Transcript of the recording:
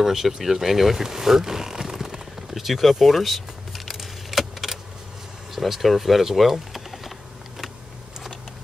And shift the gears manually if you prefer. There's two cup holders. It's a nice cover for that as well.